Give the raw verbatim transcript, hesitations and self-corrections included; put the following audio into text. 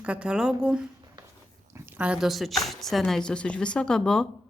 Katalogu, ale dosyć cena jest dosyć wysoka, bo